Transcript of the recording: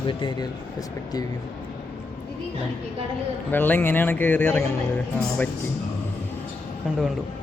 Aerial perspective view. വെള്ളം ഇങ്ങനെയാണ് കയറി ഇറങ്ങുന്നത്. ആ പറ്റി കണ്ടു കണ്ടു.